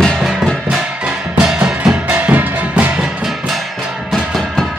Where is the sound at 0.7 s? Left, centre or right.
Centre.